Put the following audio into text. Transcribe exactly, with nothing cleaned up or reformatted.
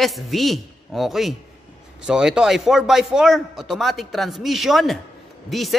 S V. Okay. So ito ay four by four, automatic transmission, diesel.